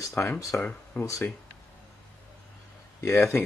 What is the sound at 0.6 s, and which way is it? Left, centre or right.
Speech, centre.